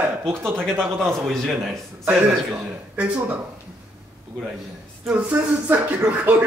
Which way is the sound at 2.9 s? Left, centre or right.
Centre.